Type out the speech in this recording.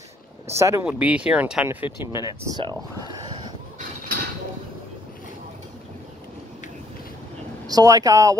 It said it would be here in 10 to 15 minutes, so. So, like,